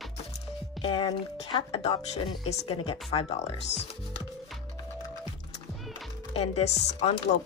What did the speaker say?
And cat adoption is gonna get $5. And this envelope